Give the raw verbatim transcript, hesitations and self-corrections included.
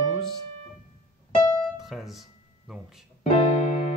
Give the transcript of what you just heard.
douze, treize. Donc.